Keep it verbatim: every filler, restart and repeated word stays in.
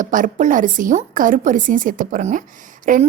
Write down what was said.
Purple அரிசியும் கருப்பு அரிசியும் சேர்த்து போகிறோங்க. ரெண்டு.